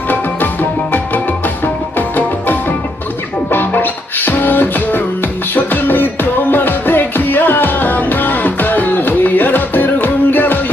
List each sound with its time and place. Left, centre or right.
0.1 s music: left